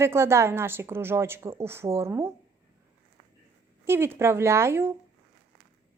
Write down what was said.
Перекладаю наші кружочки у форму і відправляю.